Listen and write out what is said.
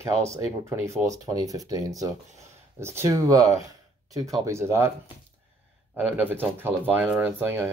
House, April 24th, 2015. So there's two copies of that. I don't know if it's on color vinyl or anything.